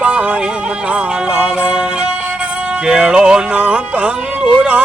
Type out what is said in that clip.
કાયમ ના લાવે, કેળો ના કંદુરા.